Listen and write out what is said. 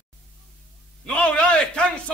No habrá descanso.